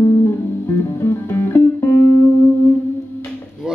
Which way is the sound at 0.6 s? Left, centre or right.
Left.